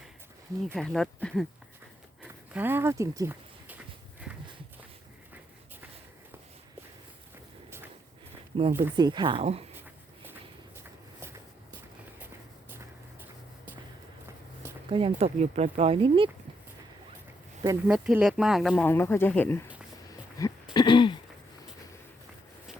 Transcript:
นี่ค่ะรถ ขาวจริง ๆ เมืองเป็นสีขาว ก็ยังตกอยู่ปล่อยๆ นิด ๆ เป็นเม็ดที่เล็กมากแต่มองไม่ค่อยจะเห็น